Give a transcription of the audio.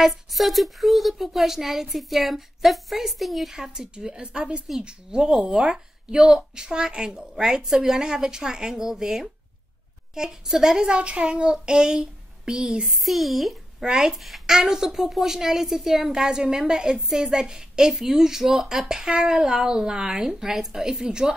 So to prove the proportionality theorem, the first thing you'd have to do is obviously draw your triangle, right? So we're going to have a triangle there. Okay, so that is our triangle ABC, right? And with the proportionality theorem, guys, remember it says that if you draw a parallel line, right, or if you draw